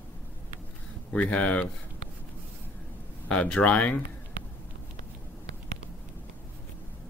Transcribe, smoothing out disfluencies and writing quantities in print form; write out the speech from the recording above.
We have drying.